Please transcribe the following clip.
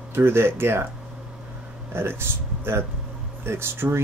through that gap at extreme.